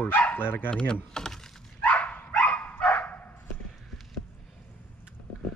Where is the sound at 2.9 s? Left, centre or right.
Left.